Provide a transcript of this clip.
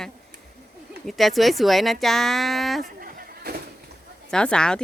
มีแต่สวยๆนะจ๊ะ สาวๆ